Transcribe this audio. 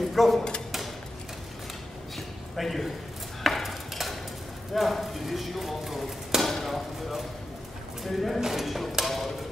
Go for it. Thank you. Yeah. Did his shield also bounce a bit up? Say it again? Did his shield pop out a bit?